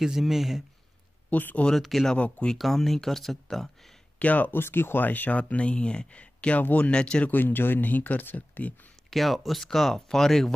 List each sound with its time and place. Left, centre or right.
0.0 s speech: centre
1.3 s speech: left
1.8 s speech: centre
2.1 s speech: left
2.5 s speech: centre
4.2 s speech: left
4.5 s speech: left
5.0 s speech: left
5.4 s speech: left
7.2 s speech: left
9.1 s speech: centre